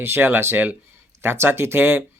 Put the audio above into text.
Facial असेल, त्याचा तिथे.